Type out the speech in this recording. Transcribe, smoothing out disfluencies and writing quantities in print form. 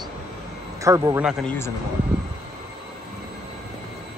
Cardboard we're not going to use anymore.